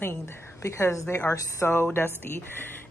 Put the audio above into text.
Cleaned because they are so dusty.